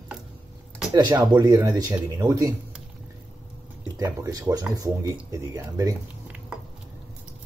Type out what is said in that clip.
E lasciamo bollire una decina di minuti, il tempo che si cuociono i funghi ed i gamberi.